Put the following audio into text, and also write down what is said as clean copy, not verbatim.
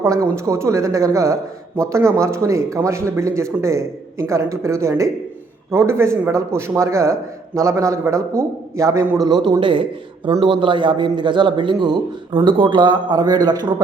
పరంగా ఉంచుకోవచ్చు, లేదంటే కనుక మొత్తంగా మార్చుకొని కమర్షియల్ బిల్డింగ్ చేసుకుంటే ఇంకా రెంట్లు పెరుగుతాయండి. రోడ్డు ఫేసింగ్ వెడల్పు సుమారుగా 44 వెడల్పు, 53 లోతు ఉండే 258 గజాల బిల్డింగు 2,67,00,000 రూపాయలు.